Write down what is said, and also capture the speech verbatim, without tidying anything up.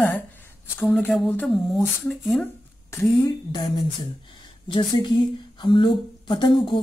है, इसको हम लोग क्या बोलते हैं, motion in three dimension. जैसे कि हम लोग पतंग को।